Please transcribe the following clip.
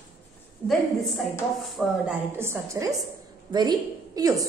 Then this type of directory structure is very useful.